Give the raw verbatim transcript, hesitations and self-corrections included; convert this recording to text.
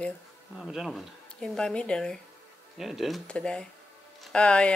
You. I'm a gentleman. You can buy me dinner. Yeah, I did. Today. Oh, yeah.